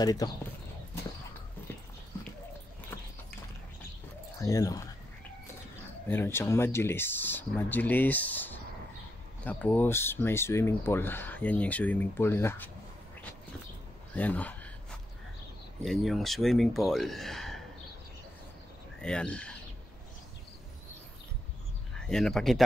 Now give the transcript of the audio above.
Dito. Ayan o. Meron siyang majilis. Majilis. Tapos may swimming pool. Yan yung swimming pool nila. Ayan o. Yan yung swimming pool. Ayan. Ayan, napakita.